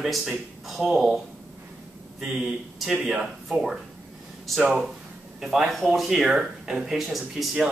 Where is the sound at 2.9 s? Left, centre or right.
Centre.